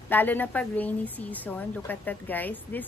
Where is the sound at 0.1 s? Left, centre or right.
Centre.